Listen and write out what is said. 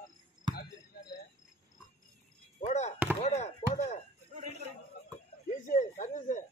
போட போட போட. Easy service.